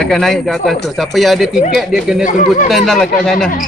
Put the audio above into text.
Akan naik ke atas tu. Siapa yang ada tiket dia kena tunggu turn lah kat sana.